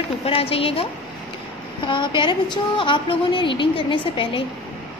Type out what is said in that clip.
ऊपर आ जाइएगा। प्यारे बच्चों, आप लोगों ने रीडिंग करने से पहले।